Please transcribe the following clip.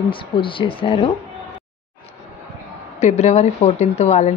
పూజ చేశారు. ఫిబ్రవరి 14 వాలంటైన్స్.